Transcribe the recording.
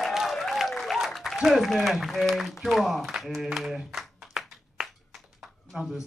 じゃあですね、今日は、なんとです。